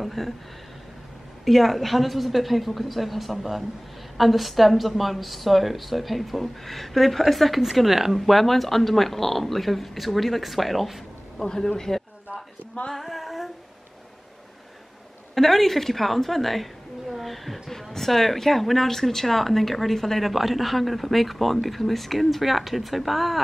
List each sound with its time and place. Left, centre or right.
0.0 s speech: centre
1.4 s speech: centre
11.3 s speech: centre
12.9 s speech: centre
15.3 s speech: centre